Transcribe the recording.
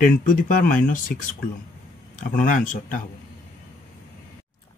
10 to the power -6 coulomb ଆପଣଙ୍କର ଆନ୍ସରଟା ହେବ।